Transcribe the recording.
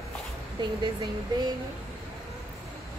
Tem o desenho dele.